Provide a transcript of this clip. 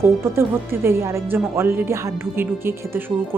কৌটোতে ভর্তি দেরি, আরেকজন অলরেডি হাত ঢুকিয়ে ঢুকিয়ে খেতে শুরু।